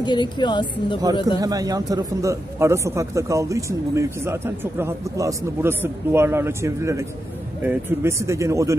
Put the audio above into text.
Gerekiyor aslında burada. Parkın hemen yan tarafında ara sokakta kaldığı için bu mevki zaten çok rahatlıkla aslında burası duvarlarla çevrilerek türbesi de gene o dönem.